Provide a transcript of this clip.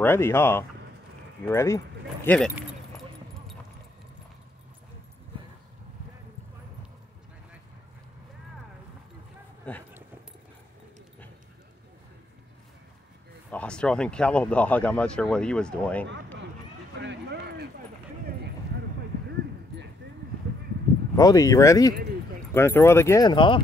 Ready, huh? You ready? Get it. Australian cattle dog. I'm not sure what he was doing. Bodie, you ready? Gonna throw it again, huh?